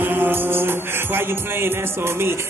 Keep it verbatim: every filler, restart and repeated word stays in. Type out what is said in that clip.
Why you playing? That's on me.